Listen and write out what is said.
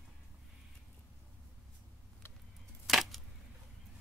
(no speech)